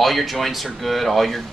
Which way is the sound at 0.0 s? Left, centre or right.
Centre.